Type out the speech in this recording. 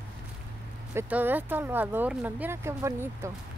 Pues todo esto lo adornan. Mira qué bonito.